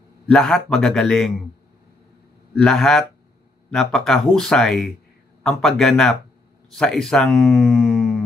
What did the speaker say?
Lahat magagaling. Lahat napakahusay ang pagganap sa isang